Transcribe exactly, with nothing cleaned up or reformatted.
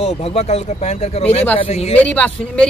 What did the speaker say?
भगवा कलर का पहन करके मेरी बात सुनिए, मेरी बात सुनिए, मेरी।